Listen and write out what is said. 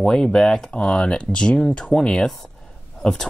Way back on June 20th of